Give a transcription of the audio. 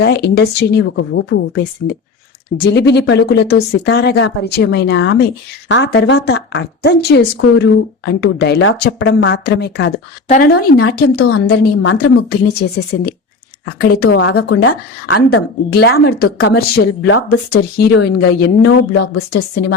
ఇండస్ట్రీని ఒక ఊపు ఊపేసింది. జిలిబిలి పలుకులతో సితారగా పరిచయమైన ఆమె ఆ తర్వాత అర్థం చేసుకోరు అంటూ డైలాగ్ చెప్పడం మాత్రమే కాదు, తనలోని నాట్యంతో అందరినీ మంత్రముగ్ధుల్ని చేసేసింది. అక్కడితో ఆగకుండా అందం, గ్లామర్తో commercial blockbuster heroine గా ఎన్నో బ్లాక్ బస్టర్ సినిమా.